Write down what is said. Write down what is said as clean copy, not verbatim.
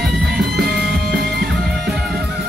(no speech)